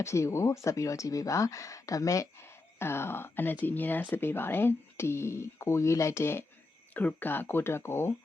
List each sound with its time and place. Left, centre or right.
0.0 s speech: left
2.7 s speech: left
6.9 s speech: left